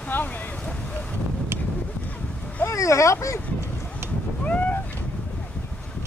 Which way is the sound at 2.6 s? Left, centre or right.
Left.